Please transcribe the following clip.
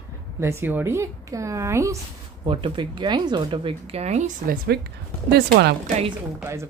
Let's see what it is, guys. What to pick, guys? What to pick, guys? Let's pick this one up, guys. Oh, guys.